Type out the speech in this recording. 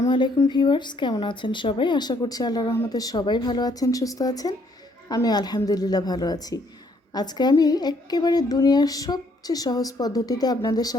আসসালামু আলাইকুম ভিউয়ার্স, কেমন আছেন সবাই? আশা করছি আল্লাহর রহমতে সবাই ভালো আছেন, সুস্থ আছেন। আমি আলহামদুলিল্লাহ ভালো আছি। আজকে আমি একেবারে দুনিয়ার সবচেয়ে সহজ পদ্ধতিতে আপনাদের সাথে